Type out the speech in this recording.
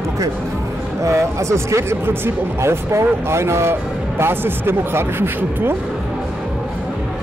Okay. Also es geht im Prinzip um Aufbau einer basisdemokratischen Struktur.